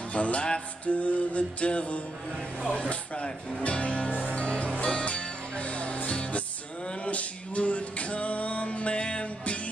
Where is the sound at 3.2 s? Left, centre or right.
Left.